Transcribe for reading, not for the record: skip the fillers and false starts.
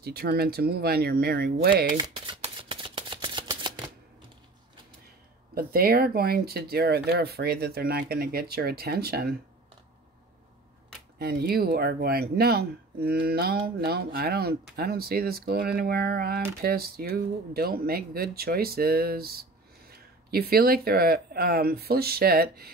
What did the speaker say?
Determined to move on your merry way. But they are going to, they're afraid that they're not going to get your attention. And you are going, no, no, no, I don't see this going anywhere. I'm pissed. You don't make good choices. You feel like they're full of shit.